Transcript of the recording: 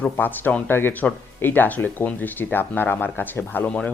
5টা on target shot, এইটা আসলে কোন দৃষ্টিতে আপনার আমার কাছে ভালো মনে?